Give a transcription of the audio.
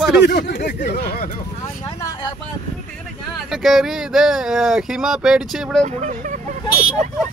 കയറി ഇത് ഹിമ പേടിച്ച് ഇവിടെ മുള്ളി.